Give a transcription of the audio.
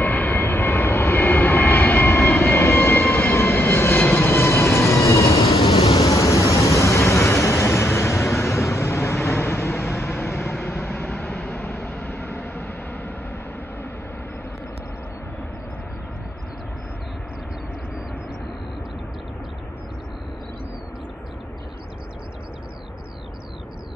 (no speech)